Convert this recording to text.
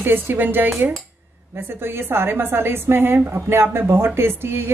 Tasty बन जाइए। वैसे तो ये सारे मसाले इसमें हैं, अपने आप में बहुत टेस्टी है ये।